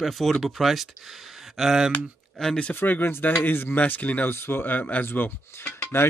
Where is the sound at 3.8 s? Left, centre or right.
Left.